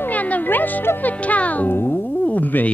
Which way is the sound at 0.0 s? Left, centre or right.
Left.